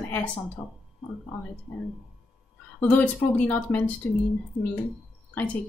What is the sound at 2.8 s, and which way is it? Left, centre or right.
Speech, left.